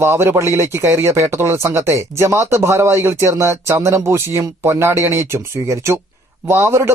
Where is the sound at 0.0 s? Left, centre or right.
Right.